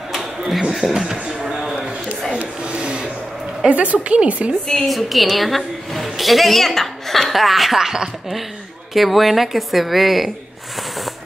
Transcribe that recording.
Déjame filmar. Es de zucchini, Silvia. Sí. Zucchini, ajá. Es de dieta. Qué buena que se ve.